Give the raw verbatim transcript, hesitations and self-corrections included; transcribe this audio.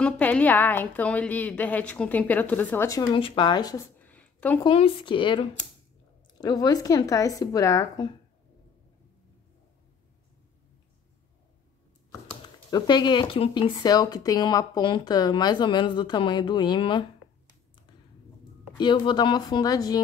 No P L A, então ele derrete com temperaturas relativamente baixas. Então, com o isqueiro, eu vou esquentar esse buraco. Eu peguei aqui um pincel que tem uma ponta mais ou menos do tamanho do ímã. E eu vou dar uma afundadinha.